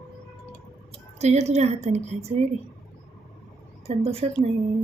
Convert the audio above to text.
तुझ्या तुझ्या हाताने खायचं रे, त्यात बसत नाही.